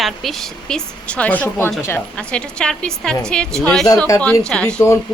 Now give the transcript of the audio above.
4 piece 650। আচ্ছা, এটা 4 piece থাকছে 650।